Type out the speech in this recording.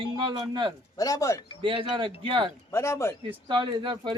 Single owner. 2011. 45,000 ફરી.